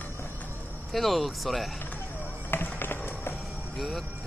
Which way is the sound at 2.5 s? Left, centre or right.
Left.